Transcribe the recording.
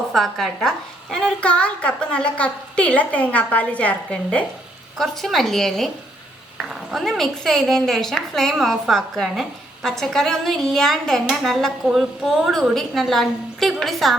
ഓഫാക്കാട്ടോ. ഞാനൊരു 1/4 കപ്പ് നല്ല കട്ടിയുള്ള തേങ്ങാപ്പാൽ ചേർക്കുന്നുണ്ട്. കുറച്ച് മല്ലിയില ഒന്ന് മിക്സ് ചെയ്തതിന് ശേഷം ഫ്ലെയിം ഓഫ് ആക്കുകയാണ്. പച്ചക്കറി ഒന്നും ഇല്ലാണ്ട് തന്നെ നല്ല കൊഴുപ്പോടുകൂടി നല്ല അടിപൊളി.